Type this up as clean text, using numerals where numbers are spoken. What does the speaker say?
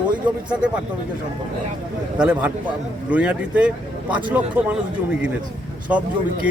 ওই জমির সাথে প্রাথমিকের সম্পর্ক আছে। তাহলে নৈহাটিতে 5 লক্ষ মানুষ জমি কিনেছে, সব জমি কে?